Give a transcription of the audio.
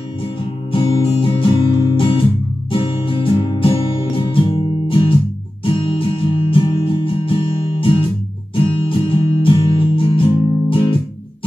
(no speech)